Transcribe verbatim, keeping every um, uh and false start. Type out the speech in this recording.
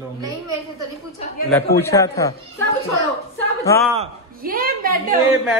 नहीं, मेरे से तो नहीं पूछा। ले पूछा था। सब छोड़ो, सब। हाँ। ये मैडम। ये।